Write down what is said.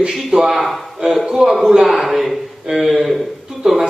Riuscito a coagulare tutta una